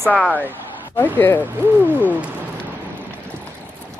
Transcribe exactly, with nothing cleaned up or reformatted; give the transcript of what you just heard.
Side. I like it. Ooh.